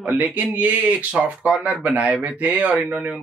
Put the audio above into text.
और लेकिन ये एक सॉफ्ट कॉर्नर बनाए हुए थे और इन्होंने।